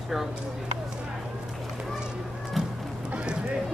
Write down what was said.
Stroke.